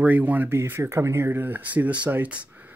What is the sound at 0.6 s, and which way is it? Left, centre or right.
Speech, right.